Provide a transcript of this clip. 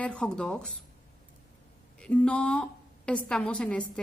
hot dogs. No estamos en este